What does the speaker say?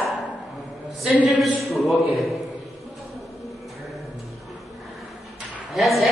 Saint Xavier's School, okay. Has.